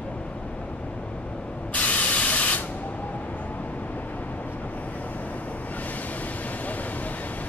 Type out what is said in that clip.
(no speech)